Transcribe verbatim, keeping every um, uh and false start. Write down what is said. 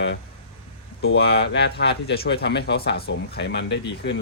ตัวแร่ธาตุที่จะช่วยทำให้เขาสะสมไขมันได้ดีขึ้น